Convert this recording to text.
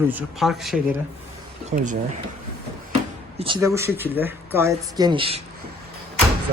Park şeyleri koruyucu. İçi de bu şekilde gayet geniş.